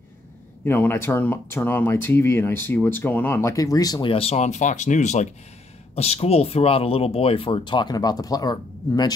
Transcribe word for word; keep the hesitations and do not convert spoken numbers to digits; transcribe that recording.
You know, when I turn turn on my T V and I see what's going on. Like recently I saw on Fox News, like a school threw out a little boy for talking about the, or mentioning.